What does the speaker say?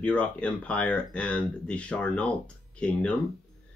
Burach Empire and the Charnault Kingdom.